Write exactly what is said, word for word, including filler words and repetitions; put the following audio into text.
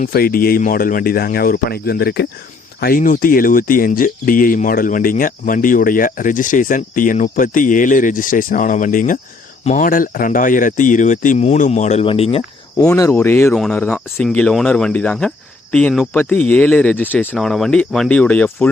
Five DI model வண்டி தாங்க விற்பனைக்கு வந்திருக்கு. ஐநூற்றி எழுபத்தி அஞ்சு டிஐ மாடல் வண்டிங்க. வண்டியுடைய ரெஜிஸ்ட்ரேஷன் டிஎன் முப்பத்தி ஏழு ரெஜிஸ்ட்ரேஷன் ஆன வண்டிங்க. மாடல் ரெண்டாயிரத்தி இருபத்தி மூணு மாடல் வண்டிங்க. ஓனர் ஒரே ஒரு ஓனர் தான், சிங்கிள் ஓனர் வண்டி தாங்க. டிஎன் முப்பத்தி ஏழு ரெஜிஸ்ட்ரேஷன் ஆன வண்டி. வண்டியுடைய ஃபுல்.